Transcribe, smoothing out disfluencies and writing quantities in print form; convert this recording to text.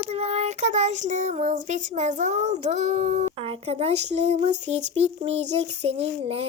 Ve arkadaşlığımız bitmez oldu. Arkadaşlığımız hiç bitmeyecek seninle.